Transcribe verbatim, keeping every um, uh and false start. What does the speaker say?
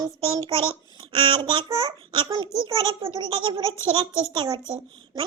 Spend করে। আর দেখো এখন কি করে, পুতুলটাকে পুরো ছেঁড়ার চেষ্টা করছে। মানে।